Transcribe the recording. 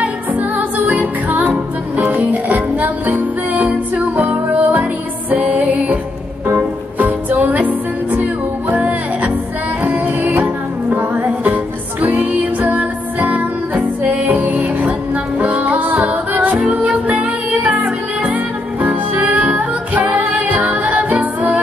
Like some sweet company, and I'm leaving tomorrow. What do you say? Don't listen to a word I say. When I'm gone, the screams all sound the same. When I'm gone, so the truth may vary, this ship will carry our.